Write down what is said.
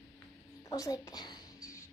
I was like,